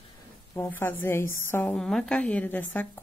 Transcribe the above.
Vão fazer aí só uma carreira dessa cor.